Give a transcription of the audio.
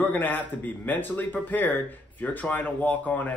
You're going to have to be mentally prepared if you're trying to walk on.